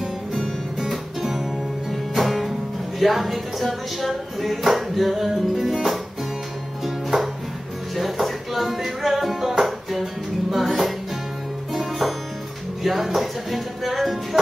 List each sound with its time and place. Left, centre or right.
0.7 s music: centre
3.0 s speech: centre
6.8 s music: centre